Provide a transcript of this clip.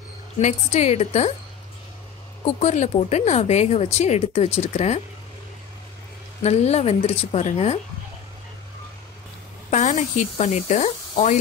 Next எடுத்து குக்கரில் போட்டு நான் வேக வச்சு எடுத்து வச்சுருக்கிறேன். நல்லா வெந்துருச்சு பாருங்கள். பேனை ஹீட் பண்ணிவிட்டு ஆயில்.